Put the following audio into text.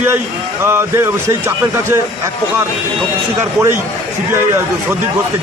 CBI সেই চাপের কাছে এক প্রকার নতি স্বীকার করেই সিবিআই সন্দীপ ঘোষকে।